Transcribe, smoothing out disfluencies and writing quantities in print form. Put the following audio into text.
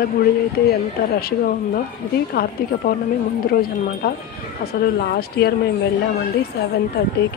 గుడి అయితే ఎంత రష్గా ఉందో. ఇది కార్తీక పౌర్ణమి ముందు రోజు అనమాట. అసలు లాస్ట్ ఇయర్ మేము వెళ్ళామండి 7:30కి.